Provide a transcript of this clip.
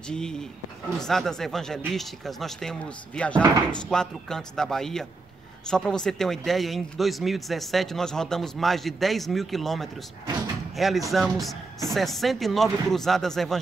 De cruzadas evangelísticas, nós temos viajado pelos quatro cantos da Bahia. Só para você ter uma ideia, em 2017 nós rodamos mais de 10 mil quilômetros. Realizamos 69 cruzadas evangelísticas.